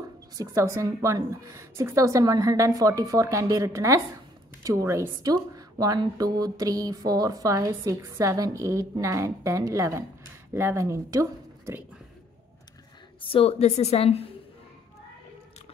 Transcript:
6144 can be written as 2 raised to 1, 2, 3, 4, 5, 6, 7, 8, 9, 10, 11. 11 into 3. So this is an